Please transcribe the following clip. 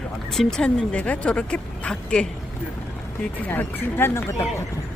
짐 찾는 데가 저렇게 밖에 이렇게 짐 찾는 것도.